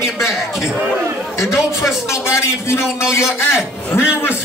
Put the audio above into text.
Back. And don't trust nobody if you don't know your act. Real respect.